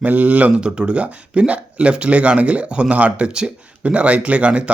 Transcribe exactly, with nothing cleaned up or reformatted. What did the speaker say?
മെല്ലെ ഒന്ന് തൊട്ട് കൊടുക്കുക. പിന്നെ ലെഫ്റ്റിലേക്കാണെങ്കിൽ ഒന്ന് ഹാർഡ് ടച്ച്, പിന്നെ റൈറ്റിലേക്കാണെങ്കിൽ.